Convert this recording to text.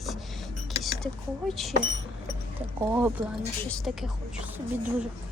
Якісь такі очі. Такого плану, щось таке хочу собі дуже.